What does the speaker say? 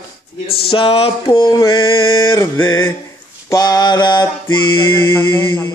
Sapo verde para ti.